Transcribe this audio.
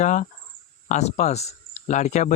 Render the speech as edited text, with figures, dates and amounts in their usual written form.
आसपास लाडक्या.